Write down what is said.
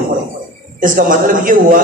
इसका मतलब ये हुआ।